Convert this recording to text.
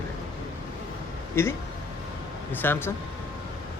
ఇది ఈ శాంసంగ్.